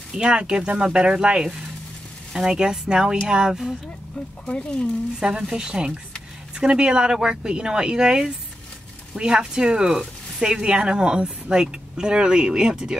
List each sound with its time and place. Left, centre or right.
0.1 s speech: centre
4.5 s speech: centre
5.2 s speech: centre